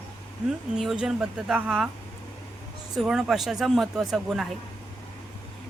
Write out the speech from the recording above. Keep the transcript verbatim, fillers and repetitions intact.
नियोजनबद्धता हा सुवर्णप्राशाचा महत्त्वाचा गुण आहे.